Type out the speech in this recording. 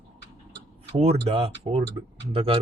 ஃபோர்டா? Ford இந்த car.